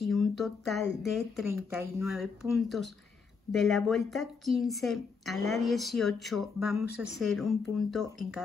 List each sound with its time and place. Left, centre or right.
0.0 s a woman's voice: centre
3.5 s a woman's voice: centre